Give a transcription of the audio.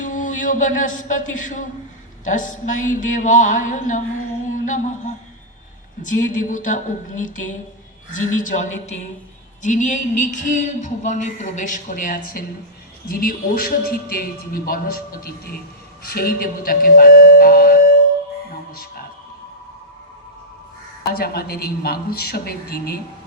বনস্পতিষু তস্মৈ দেবায় নমো নমঃ। যে দেবতা অগ্নিতে, যিনি জলেতে, যিনি এই নিখিল ভুবনে প্রবেশ করে আছেন, যিনি ঔষধিতে, যিনি বনস্পতিতে, সেই দেবতাকে বারংবার নমস্কার। আজ আমাদের এই মাঘ উৎসবের দিনে।